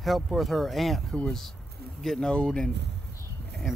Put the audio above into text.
Help with her aunt who was getting old and